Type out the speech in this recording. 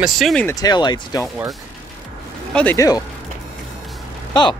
I'm assuming the taillights don't work. Oh, they do. Oh.